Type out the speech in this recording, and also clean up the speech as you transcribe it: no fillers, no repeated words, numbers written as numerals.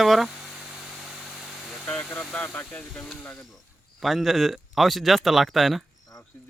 बरं. एका एकरात 10 टाक्याची कमी नाही लागत भाऊ. पाणी औषध जास्त लागत आहे ना? औषध.